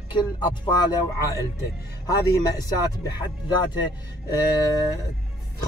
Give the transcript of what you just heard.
كل أطفاله وعائلته. هذه مأساة بحد ذاتها.